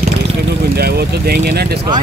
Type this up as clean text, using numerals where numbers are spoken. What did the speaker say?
इसमें कोई गुंजाइश वो तो देंगे ना डिस्काउंट।